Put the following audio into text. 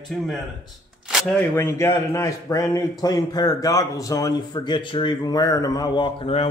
2 minutes. I tell you, when you got a nice brand new clean pair of goggles on, you forget you're even wearing them. I walking around